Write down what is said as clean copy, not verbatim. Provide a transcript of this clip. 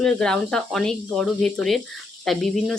স্কুলের গ্রাউন্ডটা অনেক বড় ভেতরের, তাই বিভিন্ন।